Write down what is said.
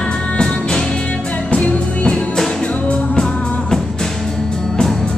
I never do you no harm.